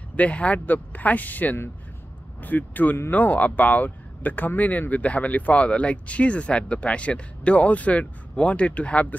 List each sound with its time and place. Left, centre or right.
0.1 s speech: left